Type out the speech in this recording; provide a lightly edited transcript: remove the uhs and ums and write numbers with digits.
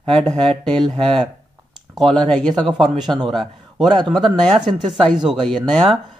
Head है, tell है, collar है, ये सब का फॉर्मेशन हो रहा है। तो मतलब नया सिंथेसाइज होगा, ये नया।